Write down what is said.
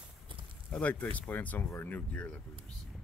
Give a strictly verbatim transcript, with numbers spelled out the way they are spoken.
I'd like to explain some of our new gear that we received.